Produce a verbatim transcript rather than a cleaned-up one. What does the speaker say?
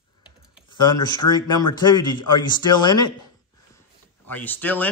Thunderstreak number two. Did, are you still in it? Are you still in